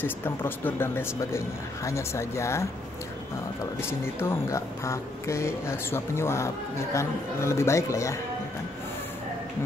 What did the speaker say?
Sistem prosedur dan lain sebagainya. Hanya saja kalau di sini itu nggak pakai suap penyuap, ya kan, lebih baik lah ya, ya kan.